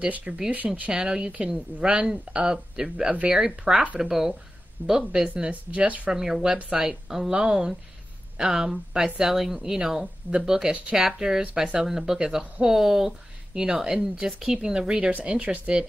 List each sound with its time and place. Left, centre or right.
0.0 s speech: right
0.9 s speech: centre
5.3 s speech: right
6.1 s speech: centre; by 15.8 s right